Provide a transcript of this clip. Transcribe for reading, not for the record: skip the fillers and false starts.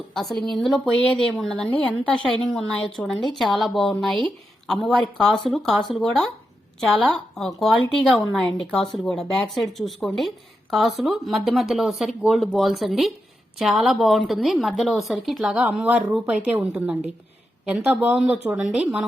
అసలు ఇందులో పోయేది ఏముండదండి. ఎంత షైనింగ్ ఉన్నాయో చూడండి, చాలా బాగున్నాయి. అమ్మవారి కాసులు కూడా చాలా క్వాలిటీగా ఉన్నాయండి. కాసులు కూడా బ్యాక్ సైడ్ చూసుకోండి. కాసులు మధ్య మధ్యలో ఒకసారి గోల్డ్ బాల్స్ అండి, చాలా బాగుంటుంది. మధ్యలో ఒకసారికి ఇట్లాగా అమ్మవారి రూపు అయితే ఉంటుందండి. ఎంత బాగుందో చూడండి. మనం.